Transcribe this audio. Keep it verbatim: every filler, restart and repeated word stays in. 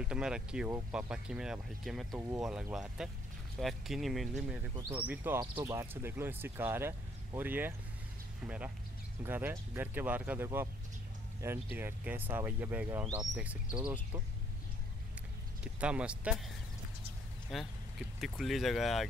में रखी हो पापा की में या भाई के में तो वो अलग बात है। तो यार की नहीं मिल रही मेरे को तो अभी। तो आप तो बाहर से देख लो, ऐसी कार है। और ये मेरा घर है, घर के बाहर का देखो आप एंटी है कैसा भैया बैकग्राउंड आप देख सकते हो दोस्तों, कितना मस्त है, हैं? कितनी खुली जगह है आगे।